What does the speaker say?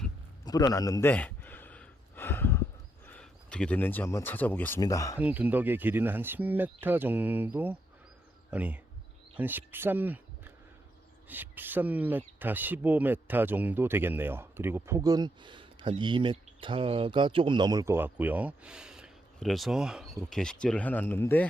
뿌려놨는데 어떻게 됐는지 한번 찾아보겠습니다. 한 둔덕의 길이는 한 10m 정도, 아니 한 13m, 15m 정도 되겠네요. 그리고 폭은 한 2m가 조금 넘을 것 같고요. 그래서 그렇게 식재를 해놨는데.